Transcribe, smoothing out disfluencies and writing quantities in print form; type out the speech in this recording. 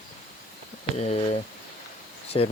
Share.